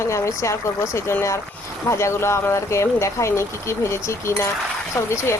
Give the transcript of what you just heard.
সঙ্গে আমি শেয়ার করবো, সেই জন্য আর ভাজাগুলো আমাদেরকে দেখাইনি, কি কি ভেজেছি কি না সব কিছু।